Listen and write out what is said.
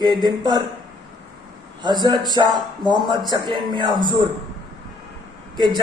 के दिन पर हज़रत शाह मोहम्मद सकलैन मियाँ हुजूर के।